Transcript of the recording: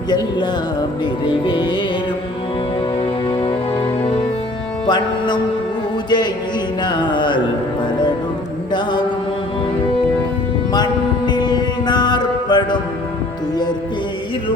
எல்லாம் நிறைவேறும். பண்ணும் பூஜையினால் பலனுண்டாகும். மண்ணில் நாற்படும் துயர் தீரும்.